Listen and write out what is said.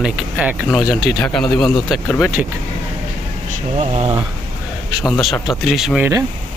মানিক 1 নৌযানটি ঢাকা নদীবন্দর ত্যাগ করবে ঠিক সন্ধ্যা 7টা 30 মিনিটে।